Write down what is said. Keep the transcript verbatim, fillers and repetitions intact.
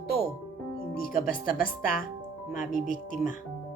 To, hindi ka basta-basta mabibiktima.